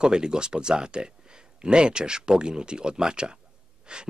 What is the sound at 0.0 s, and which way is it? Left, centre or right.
Speech, right.